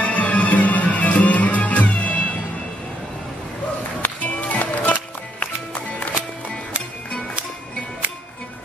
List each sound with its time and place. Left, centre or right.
0.0 s music: left
4.0 s music: left